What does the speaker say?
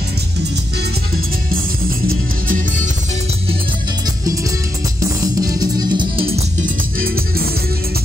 (no speech)